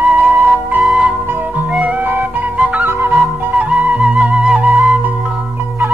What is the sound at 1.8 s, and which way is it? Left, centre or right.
Flute, right.